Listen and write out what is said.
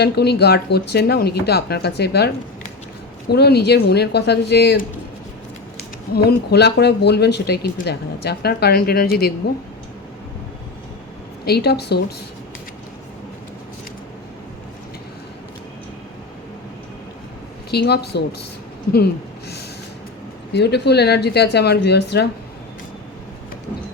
উনি গার্ড করছেন না, উনি কিন্তু আপনার কাছে এবার পুরো নিজের মনের কথা যে মন খোলা করে বলবেন, সেটাই কিন্তু দেখা যাচ্ছে। আপনার কারেন্ট এনার্জি দেখব। Eight of Swords, King of Swords. Beautiful এনার্জিতে আছে আমার ভিউয়ার্সরা।